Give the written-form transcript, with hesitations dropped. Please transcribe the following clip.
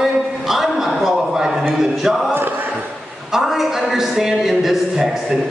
I'm not qualified to do the job. I understand in this text that